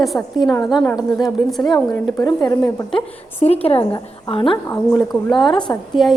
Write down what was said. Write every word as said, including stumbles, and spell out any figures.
சக்தியினால தான் நடந்தது அப்படின்னு சொல்லி அவங்க ரெண்டு பேரும் பெருமைப்பட்டு சிரிக்கிறாங்க. ஆனால் அவங்களுக்கு உள்ளார சக்தியாக.